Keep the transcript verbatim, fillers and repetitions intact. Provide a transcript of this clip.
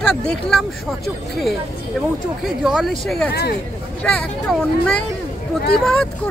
দেখলাম সচক্ষে এবং চোখে জল এসে গেছে। এটা একটা অন্যায়ের প্রতিবাদ।